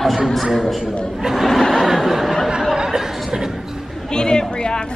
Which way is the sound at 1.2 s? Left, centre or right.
Right.